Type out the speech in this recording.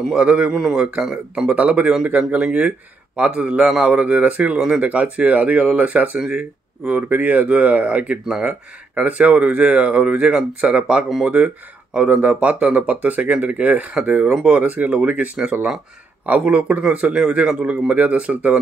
அதாவது நம்ம தளபதி வந்து கண் கலங்கி பார்த்ததில்லை. ஆனால் அவரது ரசிகர்கள் வந்து இந்த காட்சியை அதிக அளவில் ஷேர் செஞ்சு ஒரு பெரிய இது ஆக்கிட்டு இருந்தாங்க. கடைசியாக அவர் விஜயகாந்த் சாரை பார்க்கும்போது அவர் அந்த பார்த்த அந்த 10 செகண்ட் இருக்கே, அது ரொம்ப ரசிகர்களை உலுக்கிச்சுன்னே சொல்லலாம். அவ்வளோ கூட்ட நெரிசல்லையும் விஜயகாந்த் உங்களுக்கு மரியாதை செலுத்த.